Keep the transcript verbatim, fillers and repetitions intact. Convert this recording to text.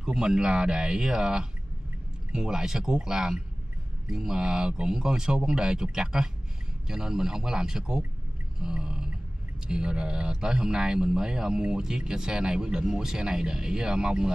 Của mình là để uh, mua lại xe cuốc làm, nhưng mà cũng có một số vấn đề trục trặc á, cho nên mình không có làm xe cuốc. Ờ, thì rồi tới hôm nay mình mới mua chiếc xe này, quyết định mua xe này để mong là.